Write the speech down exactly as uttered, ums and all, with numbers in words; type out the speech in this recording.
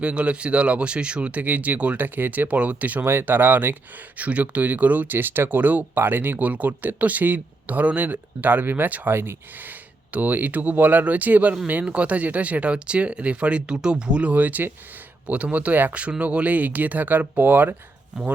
Bengal FC দল অবশ্যই শুরু থেকেই যে গোলটা খেয়েছে, পরবর্তী সময়ে তারা অনেক সুযোগ তৈরি করেও চেষ্টা করেও পারেনি গোল করতে। তো সেই ধরনের ডার্বি ম্যাচ হয়নি, তো এইটুকু বলার রয়েছে। এবার মেন কথা যেটা, সেটা হচ্ছে রেফারির দুটো ভুল হয়েছে। প্রথমত এক শূন্য গোলে এগিয়ে থাকার পর মোহন।